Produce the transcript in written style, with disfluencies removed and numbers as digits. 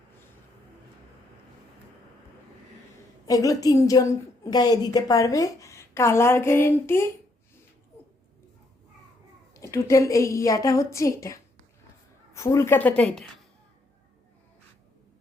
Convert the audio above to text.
এগুলো তিনজন গায়ে দিতে পারবে, colour guarantee. Total এই ইয়াটা হচ্ছে এটা, ফুল কাতাটা এটা।